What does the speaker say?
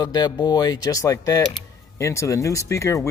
Plug that boy just like that into the new speaker.